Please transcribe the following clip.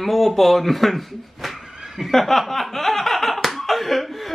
More Bodman.